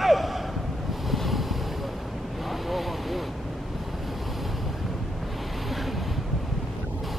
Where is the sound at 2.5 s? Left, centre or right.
Centre.